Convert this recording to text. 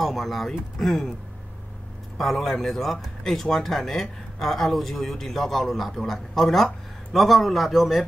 အောက်မှာလာပြီဘာလုပ်လိုက်မလဲဆိုတော့ h1 ထပ်နဲ့ logout log out လို့လာပြောလိုက်မယ်ဟုတ်ပြီနော်။ Log out လို့လာပြောမယ်။